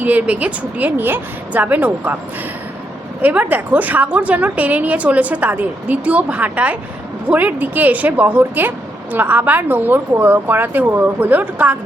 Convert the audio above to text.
তীরের বেগে ছুটিয়ে নিয়ে যাবে নৌকা। এবার দেখো, সাগর যেন টেনে নিয়ে চলেছে তাদের। দ্বিতীয় ভাটায় ভোরের দিকে এসে বহরকে আবার নোঙর করাতে হলো। কাক।